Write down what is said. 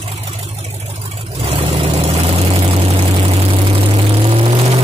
(no speech)